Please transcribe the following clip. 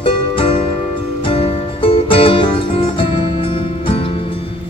(no speech)